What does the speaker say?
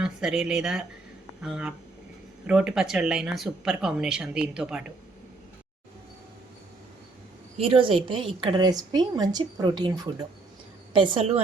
సరే లేదా రోటి పచ్చళ్ళైనా సూపర్ కాంబినేషన్ దీంతో పాటు. ఈరోజైతే ఇక్కడ రెసిపీ మంచి ప్రోటీన్ ఫుడ్ పెసలు.